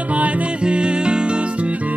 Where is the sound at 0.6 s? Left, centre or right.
Right.